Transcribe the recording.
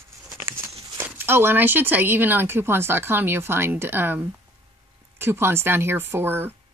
Oh, and I should say, even on coupons.com, you'll find coupons down here for